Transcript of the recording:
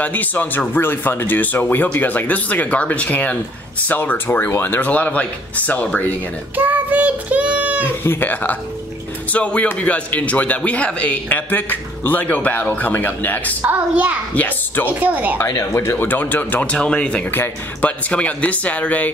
These songs are really fun to do, so we hope you guys like it. This was like a garbage can celebratory one. There's a lot of like celebrating in it. Garbage can! Yeah. So we hope you guys enjoyed that. We have a epic Lego battle coming up next. Oh, yeah. Yes, don't. It's over there. I know. Don't tell them anything, okay? But it's coming out this Saturday.